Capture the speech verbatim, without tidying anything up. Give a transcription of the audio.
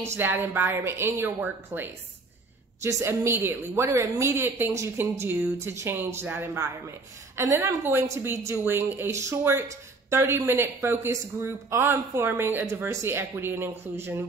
That environment in your workplace? Just immediately. What are immediate things you can do to change that environment? And then I'm going to be doing a short thirty minute focus group on forming a diversity, equity, and inclusion.